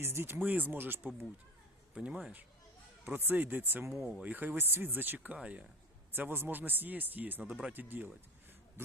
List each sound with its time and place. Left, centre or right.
0.0 s speech: right
2.0 s speech: centre
3.2 s speech: right